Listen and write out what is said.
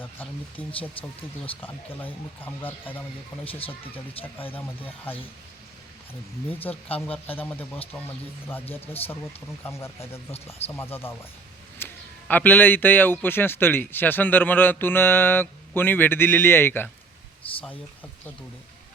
कारण मी 334 दिवस काम केलं आहे. मी कामगार कायदा म्हणजे 1947च्या कायद्यामध्ये आहे आणि मी जर कामगार कायद्यामध्ये बसतो म्हणजे राज्यातले सर्व तरुण कामगार कायद्यात बसला असा माझा दावा आहे. आपल्याला इथं या उपोषणस्थळी शासन दरबारातून कोणी भेट दिलेली आहे का? सहाय्यक आयुक्त धुळे.